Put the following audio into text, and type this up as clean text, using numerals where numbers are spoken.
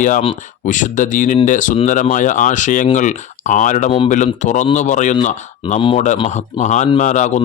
വിശുദ്ധ ദീനിന്റെ സുന്ദരമായ ആശയങ്ങൾ ആരുടെ മുമ്പിലും തുറന്നു പറയുന്ന നമ്മുടെ മഹാന്മാരാകുന്ന.